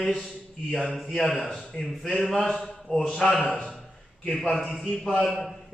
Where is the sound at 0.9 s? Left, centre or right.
Centre.